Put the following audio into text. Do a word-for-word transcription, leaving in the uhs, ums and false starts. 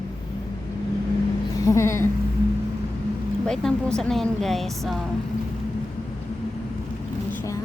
Bait ng pusa na yan, guys. Oh. Ayan siya.